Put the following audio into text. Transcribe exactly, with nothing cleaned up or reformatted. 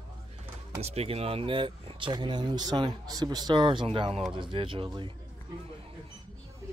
And speaking on that, checking out new Sonic Superstars, I'm download this digitally.